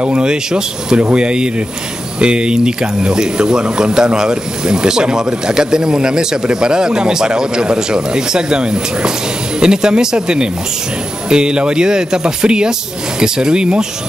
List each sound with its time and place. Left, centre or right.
0.0 s speech: right